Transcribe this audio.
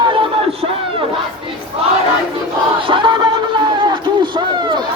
আমার স্বর, সারা বাংলায় একই স্বর।